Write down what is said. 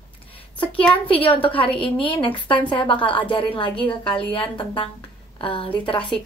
Sekian video untuk hari ini. Next time saya bakal ajarin lagi ke kalian tentang literasi.